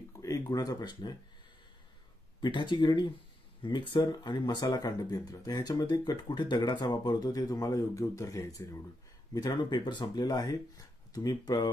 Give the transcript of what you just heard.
एक गुणाचा प्रश्न आहे. पिठाची गिरणी, मिक्सर आणि मसाला कांडप यंत्र, तर ह्याच्यामध्ये कुठे दगडाचा वापर होतो ते तुम्हाला योग्य उत्तर लिहायचं निवडून. मित्रांनो, पेपर संपलेला आहे. तुम्ही